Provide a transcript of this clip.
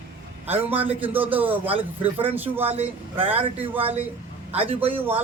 అభిమానుల కింద వాళ్ళకి ప్రిఫరెన్స్ ఇవ్వాలి, ప్రయారిటీ ఇవ్వాలి. అది పోయి వాళ్ళ.